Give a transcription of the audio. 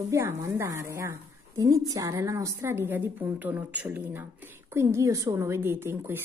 Dobbiamo andare a iniziare la nostra riga di punto nocciolina. Quindi io sono, vedete, in